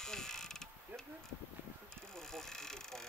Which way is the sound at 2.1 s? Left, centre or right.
Centre.